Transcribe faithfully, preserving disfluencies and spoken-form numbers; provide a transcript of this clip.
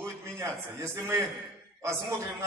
Будет меняться. Если мы посмотрим на